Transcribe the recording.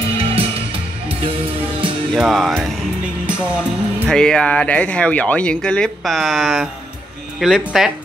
Rồi thì để theo dõi những cái clip test.